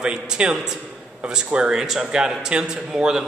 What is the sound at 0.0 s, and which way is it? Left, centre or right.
A man's voice, centre.